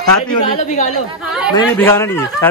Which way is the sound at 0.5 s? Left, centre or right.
Left.